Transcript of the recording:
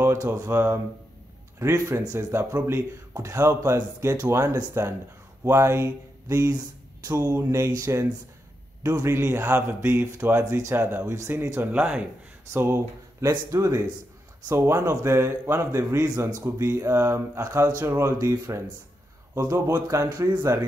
Lot of references that probably could help us get to understand why these two nations do really have a beef towards each other. We've seen it online. So let's do this. So one of the reasons could be a cultural difference. Although both countries are